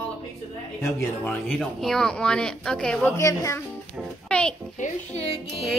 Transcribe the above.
He'll get it when he don't want He won't want it. Okay, we'll give him. All right. Here's Shuggy. Here.